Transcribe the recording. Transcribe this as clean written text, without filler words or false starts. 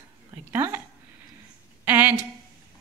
Like that. And